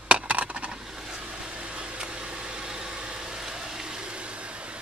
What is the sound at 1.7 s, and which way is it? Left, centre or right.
Vehicle, right.